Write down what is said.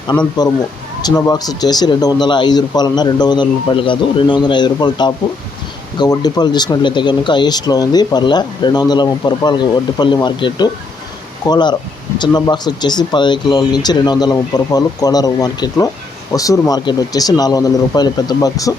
అనంతపురము చిన్న బాక్స్ వచ్చేసి 205 రూపాయలు అన్న, 200 రూపాయలు కాదు, 205 రూపాయలు టాపు. ఇంకా వడ్డీపల్లి చూసుకున్నట్లయితే కనుక హైయెస్ట్లో ఉంది, పర్లే, 230 రూపాయలు వడ్డిపల్లి మార్కెట్. కోలార్ చిన్న బాక్స్ వచ్చేసి 15 కిలోల నుంచి 230 రూపాయలు కోలార్ మార్కెట్లో. హొసూరు మార్కెట్ వచ్చేసి 400 రూపాయలు పెద్ద బాక్స్.